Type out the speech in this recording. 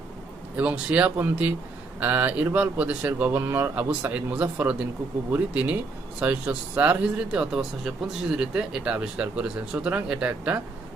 এবং শিয়াপন্থী ইরবাল প্রদেশের গভর্নর আবু সাঈদ মুজাফফরউদ্দিন কুকবুরি তিনি 604 হিজরিতে অথবা 625 হিজরিতে এটা আবিষ্কার করেছেন। সুতরাং এটা একটা